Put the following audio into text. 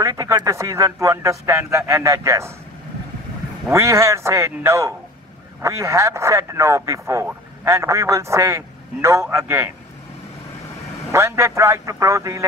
Political decision to understand the NHS. We here say no. We have said no before, and we will say no again. When they tried to close the